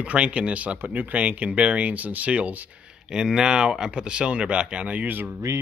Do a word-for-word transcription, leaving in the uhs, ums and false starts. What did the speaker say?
Crank in this. I put new crank and bearings and seals, and now I put the cylinder back on. I use a re.